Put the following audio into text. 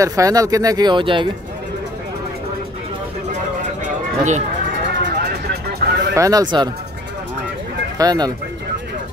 Final कितने की हो जाएगी जी? Final sir, final.